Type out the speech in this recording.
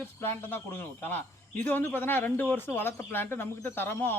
Plant தான் கொடுங்க, ஓகேங்களா? இது வந்து பார்த்தீங்கன்னா 2 வருஷம் வளர்த்த பிளான்ட்டு நம்மக்கிட்ட தரமாக.